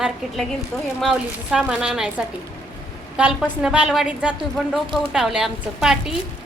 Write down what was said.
मार्केटला गेलतो हे माऊलीचं सामान आणायसाठी. कालपासनं बालवाडीत जातोय पण डोकं उठावलंय आमचं. पाटी.